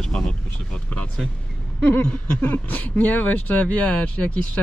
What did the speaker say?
Pan odpoczywa od pracy? Nie, bo jeszcze wiesz, jakiś